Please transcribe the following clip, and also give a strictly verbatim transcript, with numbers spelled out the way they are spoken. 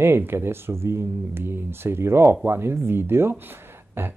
Che adesso vi, vi inserirò qua nel video, eh,